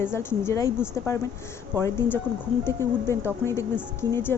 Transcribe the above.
Result নিজেরাই বুঝতে পারবেন। পরের দিন যখন ঘুম থেকে উঠবেন তখনই দেখবেন স্কিনে যে